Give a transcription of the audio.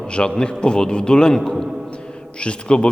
Żadnych powodów do lęku. Wszystko.